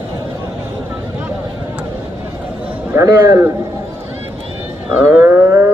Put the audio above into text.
Daniel.